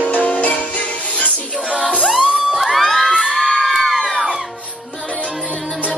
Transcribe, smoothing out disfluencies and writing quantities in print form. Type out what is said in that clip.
지겨워.